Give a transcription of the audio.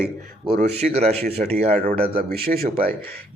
व वृश्चिक राशीसाठी या आठवड्याचा विशेष उपाय.